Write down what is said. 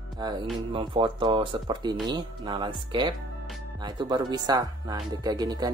ingin memfoto seperti ini, nah landscape, nah itu baru bisa. Nah, kayak gini kan.